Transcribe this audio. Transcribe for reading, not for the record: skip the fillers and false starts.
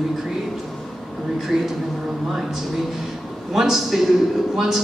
Recreate them, or recreate them in their own minds. I mean, once